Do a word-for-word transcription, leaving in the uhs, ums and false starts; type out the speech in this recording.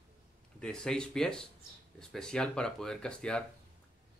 de seis pies, especial para poder castear.